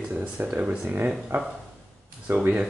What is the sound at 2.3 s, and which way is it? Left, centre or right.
Speech, right.